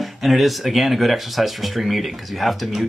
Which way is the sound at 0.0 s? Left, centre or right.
Centre.